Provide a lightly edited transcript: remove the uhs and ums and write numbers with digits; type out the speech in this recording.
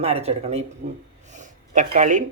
അരച്ചെടുക്കണം. ഈ തക്കാളിയും.